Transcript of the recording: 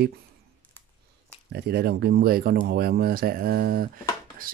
Đấy, thì đây là một cái 10 con đồng hồ em sẽ.